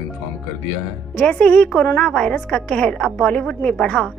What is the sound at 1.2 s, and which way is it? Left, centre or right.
A woman's voice, centre.